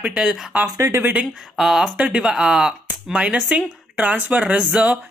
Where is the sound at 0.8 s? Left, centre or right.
Right.